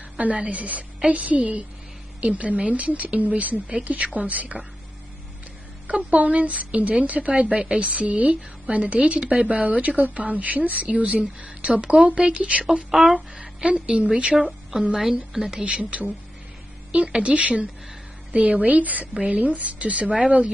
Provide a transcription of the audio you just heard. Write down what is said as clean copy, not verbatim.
Analysis (ICA) implemented in recent package Consica. Components identified by ICA were annotated by biological functions using TopGo package of R and Enricher online annotation tool. In addition, their weights were linked to survival.